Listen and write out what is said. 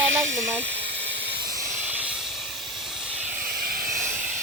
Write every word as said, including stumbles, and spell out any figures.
लागलं माझं.